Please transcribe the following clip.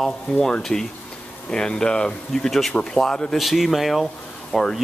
warranty. And you could just reply to this email, or